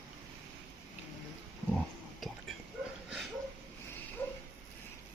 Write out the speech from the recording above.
О, так.